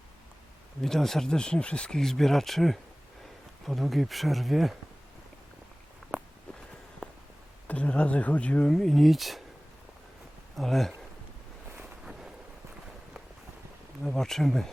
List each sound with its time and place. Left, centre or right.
0.8 s speech: centre
7.7 s speech: centre
8.7 s speech: centre
10.6 s speech: centre
14.0 s speech: centre